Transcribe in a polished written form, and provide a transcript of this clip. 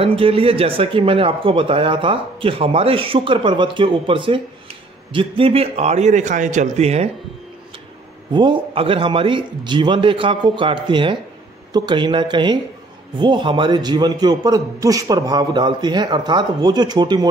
के लिए जैसा कि मैंने आपको बताया था कि हमारे शुक्र पर्वत के ऊपर से जितनी भी आड़ी रेखाएं चलती हैं वो अगर हमारी जीवन रेखा को काटती हैं तो कहीं ना कहीं वो हमारे जीवन के ऊपर दुष्प्रभाव डालती हैं। अर्थात वो जो छोटी मोटी।